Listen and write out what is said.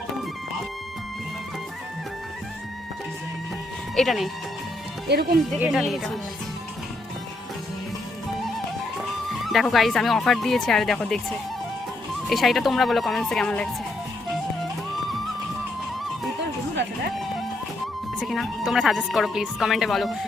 এটা নেই। এরকম দেখে এটা নেই, এটা ভালো লাগছে। দেখো গাইস, আমি অফার দিয়েছি আর দেখো দেখছে। এই শাড়িটা তোমরা বলো কমেন্টসে কেমন লাগছে। ভিতর হলুদ আছে দেখ। আছে কিনা তোমরা সাজেস্ট করো প্লিজ, কমেন্টে বলো।